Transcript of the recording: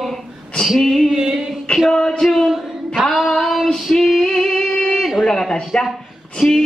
지켜준 당신. 올라갔다 시작.